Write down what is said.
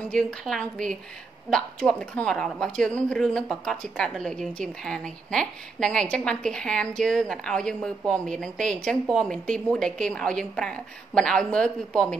យើងខ្លាំងវាដក់ជាប់នៅក្នុងអារម្មណ៍របស់យើងនឹងរឿងនឹងប្រកាសជាកើតនៅលើយើងជាមិនខាននេះណាហ្នឹងហើយ។ អញ្ចឹងបានគេហាមយើងអត់ឲ្យយើងមើលព័ត៌មានហ្នឹងទេ។ អញ្ចឹងព័ត៌មានទី1ដែលគេមកឲ្យយើងប្រើមិនឲ្យមើលគឺព័ត៌មាន